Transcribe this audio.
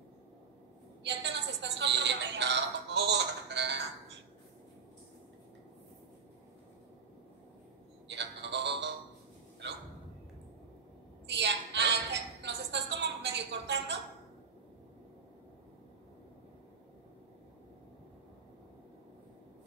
Ya te nos estás cortando. Y ahora, ¿hello? Sí, ya. Nos estás como medio cortando.